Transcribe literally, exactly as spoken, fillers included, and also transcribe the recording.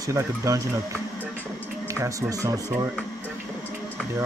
See like a dungeon or castle of some sort. There.